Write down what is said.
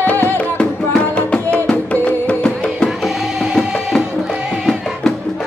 La culpa la tiene usted.